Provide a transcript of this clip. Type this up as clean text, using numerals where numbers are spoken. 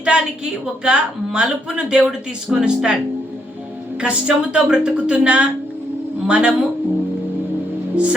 జీవితానికి ఒక మలుపును దేవుడు తీసుకొని వస్తాడు. కష్టముతో బ్రతుకుతున్న మనము.